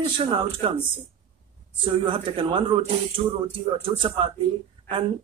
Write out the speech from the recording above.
Outcomes. So you have taken one roti, two roti or two chapati, and